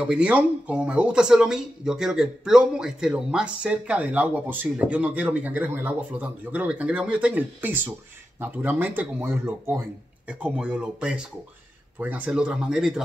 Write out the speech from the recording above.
Opinión, como me gusta hacerlo a mí, yo quiero que el plomo esté lo más cerca del agua posible. Yo no quiero mi cangrejo en el agua flotando. Yo quiero que el cangrejo mío esté en el piso, naturalmente como ellos lo cogen. Es como yo lo pesco. Pueden hacerlo de otras maneras y